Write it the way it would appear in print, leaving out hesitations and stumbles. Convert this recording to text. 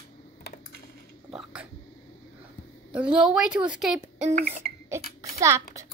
Look. There's no way to escape in this except.